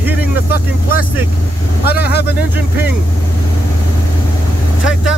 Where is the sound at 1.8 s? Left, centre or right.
Left.